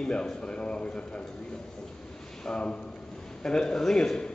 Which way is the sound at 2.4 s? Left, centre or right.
Centre.